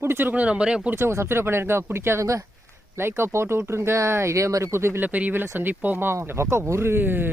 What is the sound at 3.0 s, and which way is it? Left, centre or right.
Speech, right.